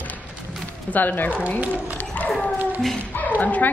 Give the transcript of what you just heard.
Is that a no from you? I'm trying.